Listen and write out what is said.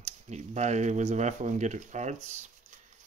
Buy with a raffle and get cards.